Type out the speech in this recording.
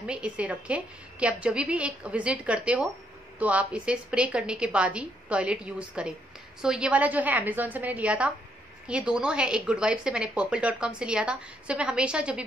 में इसे रखें कि आप जब भी एक विजिट करते हो तो आप इसे स्प्रे करने के बाद ही टॉयलेट यूज़ करें। सो ये वाला जो है अमेज़न से मैंने लिया था। ये दोनों है, एक गुड वाइब से मैंने purple.com से लिया था। सो मैं हमेशा जब भी